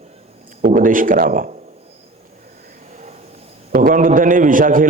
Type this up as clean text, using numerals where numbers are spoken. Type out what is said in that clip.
उपदेश करावा. भगवान बुद्धाने विशाखेला.